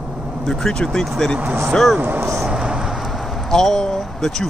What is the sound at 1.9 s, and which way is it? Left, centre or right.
Speech, right.